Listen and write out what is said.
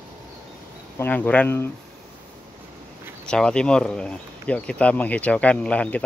Pengangguran Jawa Timur. Yuk kita menghijaukan lahan kita.